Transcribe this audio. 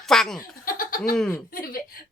ฟัง